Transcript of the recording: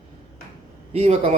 Y va.